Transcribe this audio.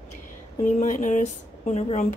And you might notice whenever I'm